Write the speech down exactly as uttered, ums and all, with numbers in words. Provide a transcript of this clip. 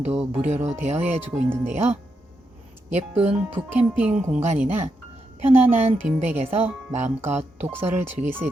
무료로 대여해주고 있는데요. 예쁜 북캠핑 공간이나 편안한 빈백에서 마음껏 독서를 즐길 수